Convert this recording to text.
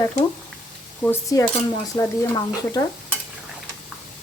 দেখো কষছি এখন মশলা দিয়ে মাংসটা।